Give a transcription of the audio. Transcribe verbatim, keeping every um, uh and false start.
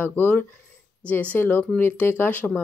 नागौर जैसे लोक नृत्य का।